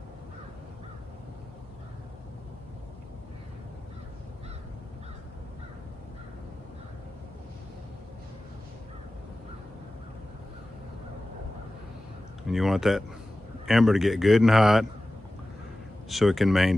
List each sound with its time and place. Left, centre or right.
12.4 s a man's voice: centre
16.1 s a man's voice: centre